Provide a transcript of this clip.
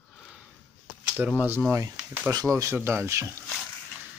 Тормозной. И пошло все дальше.